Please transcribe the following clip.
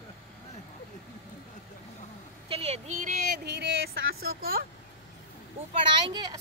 चलिए धीरे धीरे सांसों को ऊपर आएंगे।